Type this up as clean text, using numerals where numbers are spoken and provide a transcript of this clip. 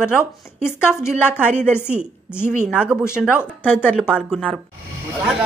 రావు, ఇస్కాఫ్ జిల్లా కార్యదర్శి జీవి నాగభూషణరావు తదితరులు పాల్గొన్నారు.